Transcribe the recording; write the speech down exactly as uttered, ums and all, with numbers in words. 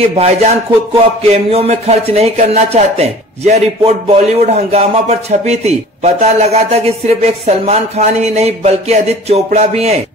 भाईजान खुद को अब कैमियो में खर्च नहीं करना चाहते हैं। यह रिपोर्ट बॉलीवुड हंगामा पर छपी थी। पता लगा था कि सिर्फ एक सलमान खान ही नहीं बल्कि आदित्य चोपड़ा भी हैं।